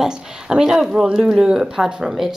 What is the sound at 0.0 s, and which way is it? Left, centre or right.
Speech, centre.